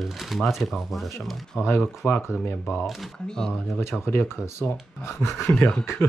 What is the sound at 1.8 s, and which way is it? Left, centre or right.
Speech, left.